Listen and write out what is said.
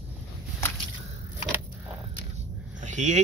He ate.